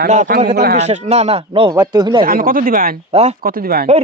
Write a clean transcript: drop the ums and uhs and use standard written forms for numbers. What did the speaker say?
না, তোমার কথা আমি বিশ্বাস না, না, নো, বাদ তো হইলাই। আমি কত দিবান? হ্যাঁ? কত দিবান?